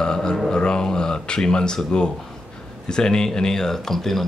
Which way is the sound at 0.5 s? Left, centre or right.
Left.